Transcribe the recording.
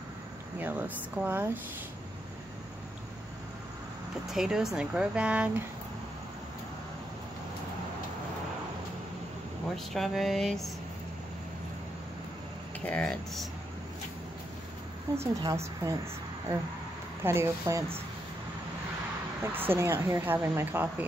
Yellow squash. Potatoes in a grow bag. More strawberries. Carrots. And some house plants or patio plants. I like sitting out here having my coffee.